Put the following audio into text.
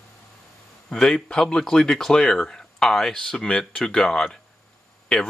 They publicly declare, I submit to God.